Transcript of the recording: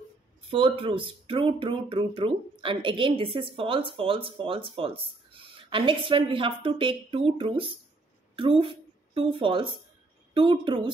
4 trues, true, true, true, true, and again this is false, false, false, false. And next one we have to take 2 trues, true, 2 false, 2 trues.